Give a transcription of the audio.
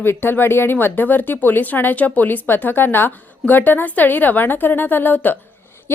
विठ्ठलवाडी आणि मध्यवर्ती पोलीस ठाण्याच्या पोलीस पथकांना घटनास्थळी रवाना करण्यात आलं होतं.